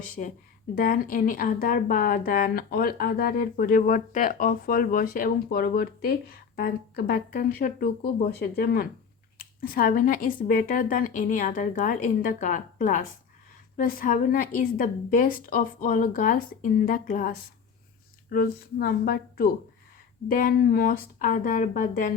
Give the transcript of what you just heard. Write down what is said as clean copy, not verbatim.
বসে। Than any other বা than all আদারের পরিবর্তে অফ অল বসে এবং পরবর্তী বাক্যাংশটুকু বসে। যেমন, Sabina is better than any other girl in the class. Sabina is the best of all girls in the class. Rules number 2, than most other বা দেন।